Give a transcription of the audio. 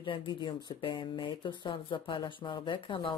Videomuzu bəyənməyi, dostlarınızla paylaşmağı və kanalımıza